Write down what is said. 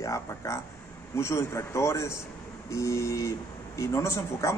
Allá, para acá, muchos distractores y no nos enfocamos.